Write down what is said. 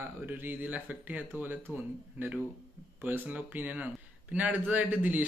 ഒരു രീതിയിൽ എഫക്റ്റ് ചെയ്യാത്ത പോലെ തോന്നി. എന്റെ ഒരു പേഴ്സണൽ ഒപ്പീനിയനാണ്. പിന്നെ അടുത്തതായിട്ട് ദിലീഷ്.